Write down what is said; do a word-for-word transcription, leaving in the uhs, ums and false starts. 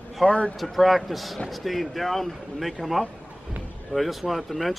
Hard to practice staying down when they come up, but I just wanted to mention.